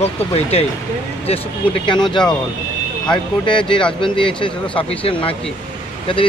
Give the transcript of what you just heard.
বক্তব্য এটাই যে সুপ্রিম কোর্টে কেন যাওয়া হল, হাইকোর্টে যে জাজমেন্ট দিয়েছে সেটা সাফিসিয়েন্ট নাকি, যাতে।